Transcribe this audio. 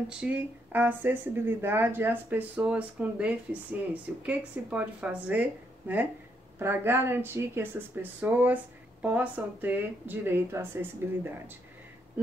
Garantir a acessibilidade às pessoas com deficiência. O que que se pode fazer, né, para garantir que essas pessoas possam ter direito à acessibilidade?